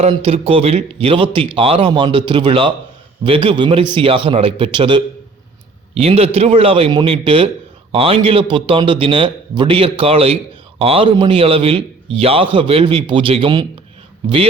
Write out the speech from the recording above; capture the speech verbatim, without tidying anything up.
திருக்கோவில் இருபத்தி ஆறாம் ஆண்டு திருவிழா வெகு விமரிசையாக நடைபெற்றது. இந்த திருவிழாவை முன்னிட்டு ஆங்கில புத்தாண்டு தின விடியற்காலை ஆறு மணி அளவில் யாக வேள்வி பூஜையும் வீர.